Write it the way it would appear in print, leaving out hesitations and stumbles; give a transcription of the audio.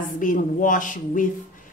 Been washed with